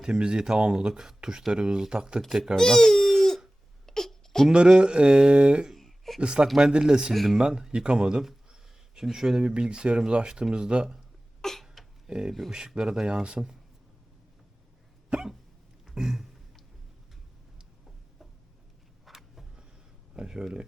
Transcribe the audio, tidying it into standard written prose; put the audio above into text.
Temizliği tamamladık. Tuşlarımızı taktık tekrardan. Bunları ıslak mendille sildim ben. Yıkamadım. Şimdi şöyle bir bilgisayarımızı açtığımızda bir ışıklara da yansın. Ben şöyle.